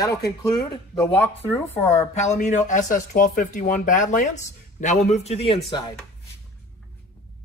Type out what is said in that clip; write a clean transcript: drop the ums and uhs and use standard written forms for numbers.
That'll conclude the walkthrough for our Palomino SS1251 Badlands. Now we'll move to the inside.